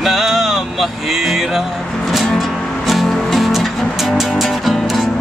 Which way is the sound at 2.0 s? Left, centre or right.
Centre.